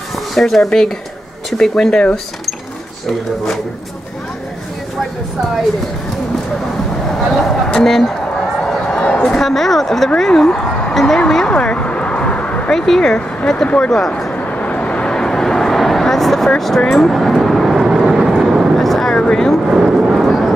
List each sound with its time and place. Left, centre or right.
0.3 s speech: centre
7.7 s speech: centre
8.5 s run: centre
9.0 s a woman's voice: centre
11.5 s a sound: centre
12.7 s speech: centre
14.3 s vehicle: left; by 18.7 s centre
18.8 s a sound: centre
19.7 s speech: centre
20.2 s a sound: centre